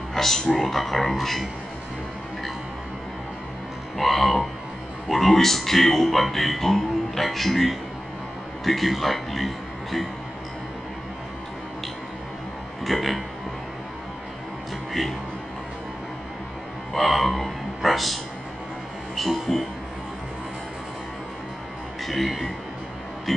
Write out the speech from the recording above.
Hasbro Takara version. Wow. Although it's a KO, but they don't actually take it lightly. Okay. Look at that. The paint. Wow, impressed. So cool. Okay. I think